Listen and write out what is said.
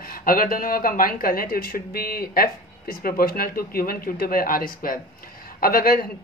अगर दोनों का कंबाइन कर लें तो it should be F is proportional to Q1 Q2 by R square। अब अगर